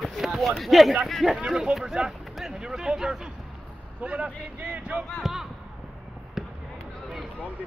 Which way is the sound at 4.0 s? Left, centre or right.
Right.